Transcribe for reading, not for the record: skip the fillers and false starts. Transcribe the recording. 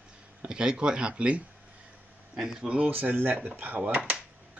Okay, quite happily. And it will also let the power